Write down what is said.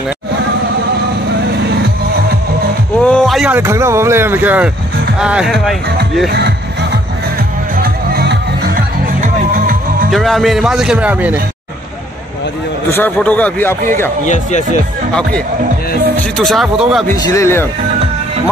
ओ आई हाने खंगना बम ले में क्या ये कैमरामैन माजे कैमरामैन है। तुषार फोटोग्राफी आपकी है क्या? Yes yes yes आपकी। सी तुषार फोटोग्राफी सी ले ले।